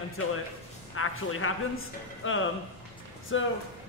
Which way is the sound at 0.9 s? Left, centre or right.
Left.